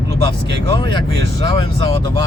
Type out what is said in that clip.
Lubawskiego. Jak wyjeżdżałem, załadowałem.